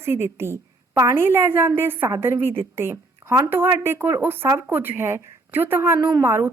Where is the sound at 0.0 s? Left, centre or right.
Right.